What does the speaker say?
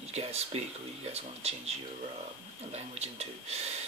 You guys speak or you guys want to change your language into.